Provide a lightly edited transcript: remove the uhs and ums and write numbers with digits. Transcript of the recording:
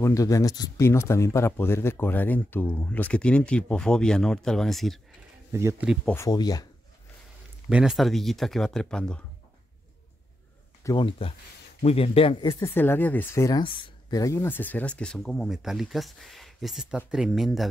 Bonitos, vean estos pinos también para poder decorar en tu... Los que tienen tripofobia, ¿no? Ahorita le van a decir, me dio tripofobia. Ven a esta ardillita que va trepando. Qué bonita. Muy bien, vean, este es el área de esferas, pero hay unas esferas que son como metálicas. Esta está tremenda.